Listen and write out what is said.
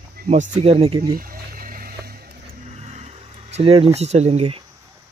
मस्ती करने के लिए। चलिए नीचे चलेंगे।